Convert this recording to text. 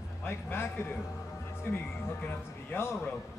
Mike McAdoo. He's going to be hooking up to the yellow rope.